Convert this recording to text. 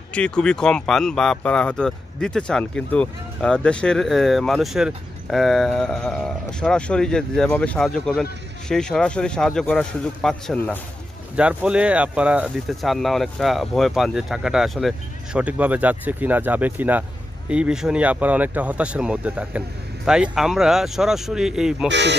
খুবই কম পান বা আপনারা হয়তো দিতে চান, কিন্তু দেশের মানুষের সরাসরি যেভাবে সাহায্য করবেন সেই সরাসরি সাহায্য করার সুযোগ পাচ্ছেন না, যার ফলে আপনারা দিতে চান না, অনেকটা ভয় পান যে টাকাটা আসলে সঠিকভাবে যাচ্ছে কি না, যাবে কি না, এই বিষয় নিয়ে আপনারা অনেকটা হতাশার মধ্যে থাকেন। তাই আমরা সরাসরি এই মসজিদে